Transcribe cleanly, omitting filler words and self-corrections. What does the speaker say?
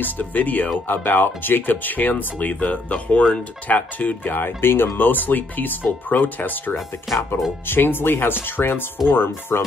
A video about Jacob Chansley, the horned tattooed guy, being a mostly peaceful protester at the Capitol. Chansley has transformed from